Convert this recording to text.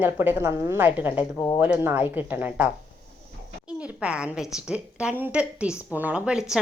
മഞ്ഞൾപ്പൊടിയൊക്കെ നന്നായിട്ട് കണ്ട ഇതുപോലെ ഒന്നായി കിട്ടണം കേട്ടോ. ഇനി ഒരു പാൻ വെച്ചിട്ട് 2 ടീസ്പൂണോളം വെളിച്ചെണ്ണ.